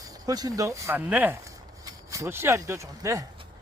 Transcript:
훨씬 더 많네. 더 씨알이 더 좋네.